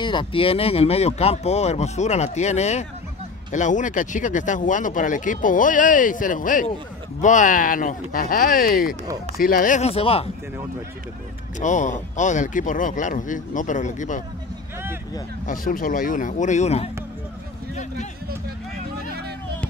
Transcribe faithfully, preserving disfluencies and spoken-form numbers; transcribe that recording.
La tiene en el medio campo, Hermosura la tiene. Es la única chica que está jugando para el equipo. ¡Oye, ay! Se le fue. Bueno, ay, si la dejan se va. Tiene otra chica. Oh, oh, del equipo rojo, claro, sí. No, pero el equipo azul solo hay una, una y una.